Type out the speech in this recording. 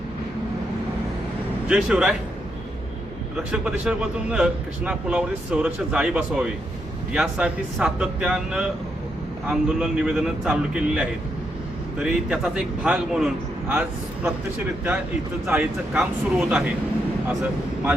जय शिवराय. रक्षक प्रतिष्ठानातून कृष्णा पुलावरील संरक्षक जाळी बसवावी यासाठी सातत्यानं आंदोलन, निवेदनं चालू केलेली आहेत. तरी त्याचाच एक भाग म्हणून आज प्रत्यक्षरित्या इथं जाळीचं काम सुरू होत आहे. असं माझ्या.